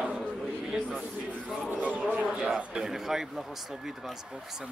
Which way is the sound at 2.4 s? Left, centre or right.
Centre.